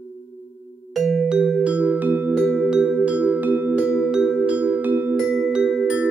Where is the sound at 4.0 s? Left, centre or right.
Centre; by 5.1 s right.